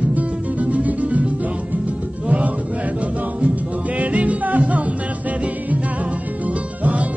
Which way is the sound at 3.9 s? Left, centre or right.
Right.